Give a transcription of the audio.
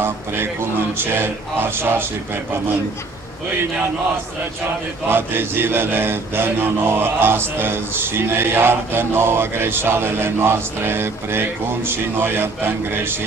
Precum în cer, așa și pe pământ. Pâinea noastră cea de toate zilele, dă-ne-o nouă astăzi și ne iartă nouă greșalele noastre, precum și noi iertăm greșit.